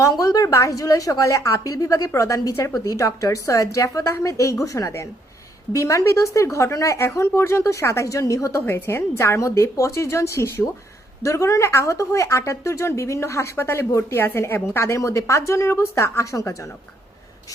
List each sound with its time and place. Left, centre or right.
0.0 s a woman's voice: left
8.6 s speech: left